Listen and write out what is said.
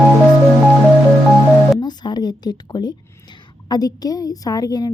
ಬೇಯಿಸ್ಕೊಂಡು ಟೊಮೊಟೊ, ಅದನ್ನು ಸಾರಿಗೆ ಎತ್ತಿಟ್ಕೊಳ್ಳಿ. ಅದಕ್ಕೆ ಸಾರಿಗೆ ಏನೇನು.